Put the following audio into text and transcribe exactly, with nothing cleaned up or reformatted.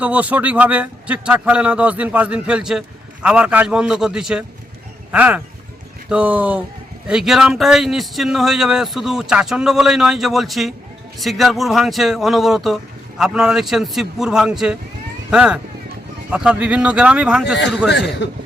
তবুও সঠিকভাবে ঠিকঠাক ফেলে না, দশ দিন পাঁচ দিন ফেলছে, আবার কাজ বন্ধ করে দিচ্ছে। হ্যাঁ, তো এই গ্রামটাই নিশ্চিহ্ন হয়ে যাবে। শুধু চাচণ্ড বলেই নয় যে বলছি, শিকদারপুর ভাঙছে অনবরত, আপনারা দেখছেন শিবপুর ভাঙছে, হ্যাঁ, অর্থাৎ বিভিন্ন গ্রামই ভাঙতে শুরু করেছে।